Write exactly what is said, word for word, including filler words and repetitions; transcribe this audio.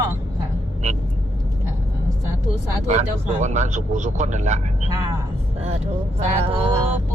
ค่ะ อืม ค่ะ สาธุสาธุเจ้าค่ะ สุขมันสุขสุขคนนั่นละ ค่ะ สาธุ สาธุ